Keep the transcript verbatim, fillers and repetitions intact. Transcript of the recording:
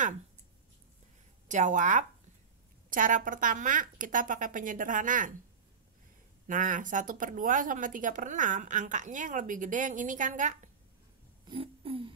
Jawab, cara pertama kita pakai penyederhanaan. Nah, satu per dua sama tiga per enam, angkanya yang lebih gede yang ini kan, Kak?